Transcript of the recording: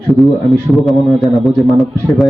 শুধু আমি শুভকামনা জানাবো যে মানব সেবায়।